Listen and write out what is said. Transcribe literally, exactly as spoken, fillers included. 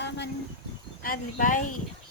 มันอธิบาย